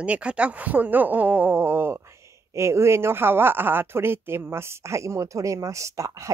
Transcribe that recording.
ね、片方の、上の歯は取れてます。はい、もう取れました。は